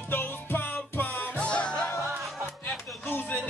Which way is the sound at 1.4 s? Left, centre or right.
Centre.